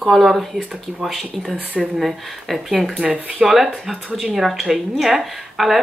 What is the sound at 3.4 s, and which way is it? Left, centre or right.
A woman's voice, centre.